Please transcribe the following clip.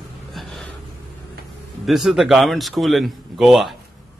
This is the government school in Goa.